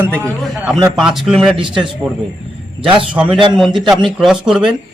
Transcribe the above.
থেকে আপনার 5 kilometre distance পড়বে। জাস্ট স্বামীনারায়ণ মন্দিরটা আপনি ক্রস করবেন।